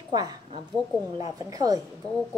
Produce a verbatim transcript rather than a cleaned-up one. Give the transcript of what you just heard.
Quả vô cùng là phấn khởi, vô cùng.